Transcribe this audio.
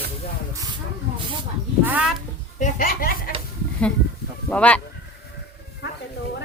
บอกว่า